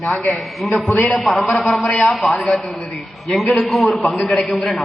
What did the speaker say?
நாங்க இந்த புதையலை பரம்பரை பரம்பரையா பாதுகாத்து வந்தது. எங்களுக்கும் ஒரு பங்கு கிடைக்குங்கிற.